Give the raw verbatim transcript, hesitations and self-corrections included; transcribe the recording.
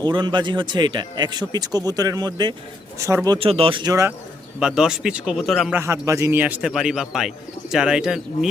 উড়নবাজি হচ্ছে এটা, একশো পিস কবুতরের মধ্যে সর্বোচ্চ দশ জোড়া বা দশ পিস কবুতর আমরা হাতবাজি নিয়ে আসতে পারি বা পাই। যারা এটা।